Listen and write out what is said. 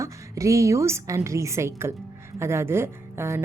Reuse and recycle. அதாவது